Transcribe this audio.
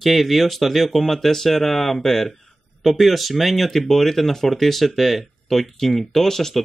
Και οι δύο στα 2,4 αμπέρ. Το οποίο σημαίνει ότι μπορείτε να φορτίσετε το κινητό σας, το